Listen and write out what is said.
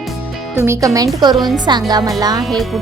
तुम्ही कमेंट करून सांगा मला हे.